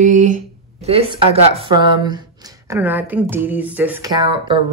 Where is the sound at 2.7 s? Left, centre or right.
Centre.